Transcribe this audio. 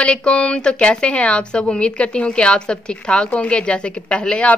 वालेकुम। तो कैसे हैं आप सब? उम्मीद करती हूँ कि आप सब ठीक ठाक होंगे। जैसे कि पहले आप।